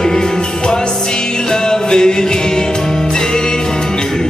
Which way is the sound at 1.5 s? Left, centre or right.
Left.